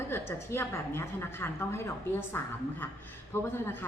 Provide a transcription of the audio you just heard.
ถ้าเกิดจะเทียบแบบนี้ธนาคารต้องให้ดอกเบี้ย 3 ค่ะ เพราะว่าธนาคาร